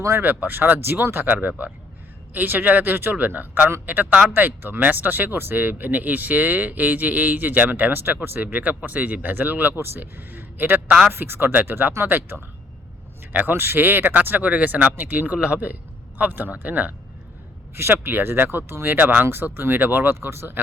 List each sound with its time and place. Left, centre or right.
0.2 s speech: right
17.7 s speech: right